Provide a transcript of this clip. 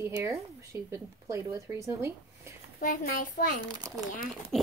Hair she's been played with recently. With my friend here.